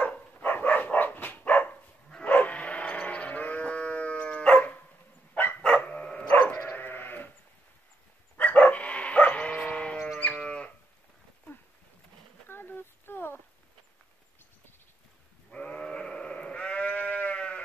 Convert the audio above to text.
हाँ दोस्तों।